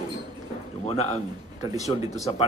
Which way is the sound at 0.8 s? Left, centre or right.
Left.